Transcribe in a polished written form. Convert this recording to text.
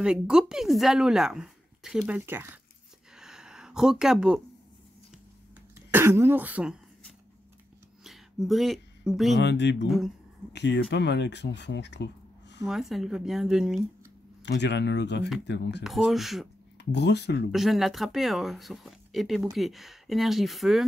Avec Goupix Alola. Très belle carte. Rocabot. Nounourson. Brindibou. Qui est pas mal avec son fond, je trouve. Ouais, ça lui va bien de nuit. On dirait un holographique tellement que ça proche. Brosselo. Je viens de l'attraper sur épée bouclier. Énergie feu.